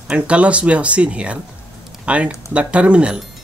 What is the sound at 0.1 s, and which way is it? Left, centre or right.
Speech, centre.